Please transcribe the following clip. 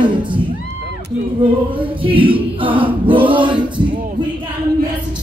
Royalty. You are royalty. We got a message.